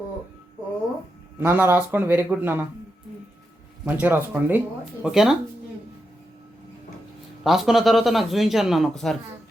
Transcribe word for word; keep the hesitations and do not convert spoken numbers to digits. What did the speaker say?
ఓ. నాన్న రాసుకోండి. Very good నాన్న, మంచిగా రాసుకోండి, ఓకేనా? రాసుకున్న తర్వాత నాకు చూపించాను నాన్న ఒకసారి.